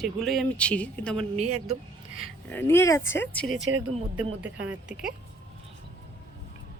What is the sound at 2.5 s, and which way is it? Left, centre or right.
Speech, centre.